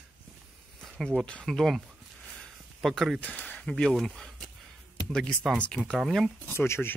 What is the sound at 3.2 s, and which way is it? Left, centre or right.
Speech, left.